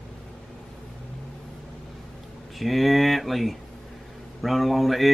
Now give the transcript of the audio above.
Gently run along the